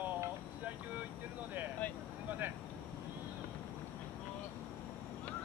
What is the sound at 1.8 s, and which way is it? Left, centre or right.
Vehicle, left.